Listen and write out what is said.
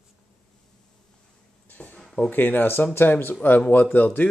Okay, now sometimes what they'll do